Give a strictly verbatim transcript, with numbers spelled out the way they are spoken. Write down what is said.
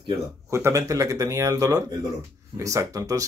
Izquierda. Justamente en la que tenía el dolor. El dolor. Exacto. Entonces.